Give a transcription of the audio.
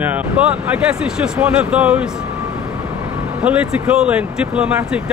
Now. But I guess it's just one of those political and diplomatic